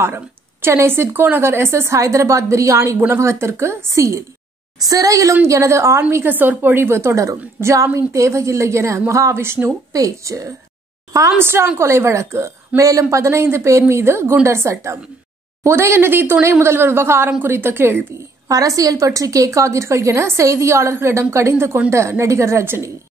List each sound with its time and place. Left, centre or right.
0.0 s a woman's voice: right
4.7 s a woman's voice: right
5.3 s a woman's voice: right
9.9 s a woman's voice: right
11.3 s a woman's voice: right
18.5 s a woman's voice: right